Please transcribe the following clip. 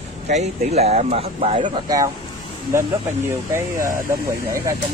Cái tỷ lệ mà thất bại rất là cao, nên rất là nhiều cái đơn vị nhảy ra trong.